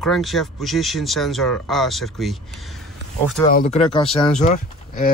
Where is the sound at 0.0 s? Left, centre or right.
Centre.